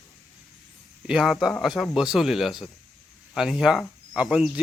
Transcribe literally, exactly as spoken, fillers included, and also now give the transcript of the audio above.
ह्या आता अशा बसवलेल्या असत आणि ह्या आपण जी.